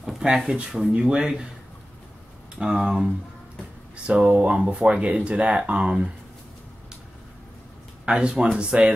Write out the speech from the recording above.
A package from Newegg. Before I get into that, I just wanted to say